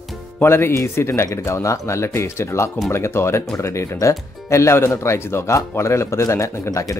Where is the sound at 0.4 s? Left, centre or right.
Left.